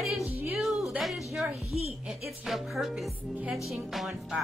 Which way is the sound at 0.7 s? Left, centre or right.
Centre.